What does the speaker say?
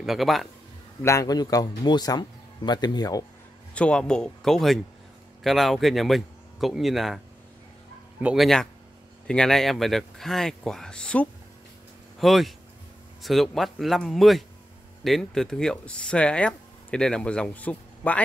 Và các bạn đang có nhu cầu mua sắm và tìm hiểu cho bộ cấu hình karaoke nhà mình cũng như là bộ nghe nhạc, thì ngày nay em về được hai quả súp hơi sử dụng bát 50 đến từ thương hiệu CAF. Thì đây là một dòng súp bãi.